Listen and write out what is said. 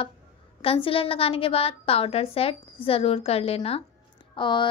Concealer लगाने के बाद पाउडर सेट ज़रूर कर लेना। और।